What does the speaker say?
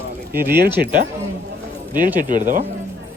ఈ real చెట్టా? Real చెట్టు పెడదామా?